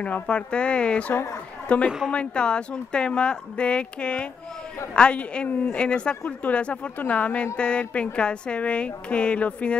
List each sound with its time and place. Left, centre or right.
0.0 s a woman's voice: centre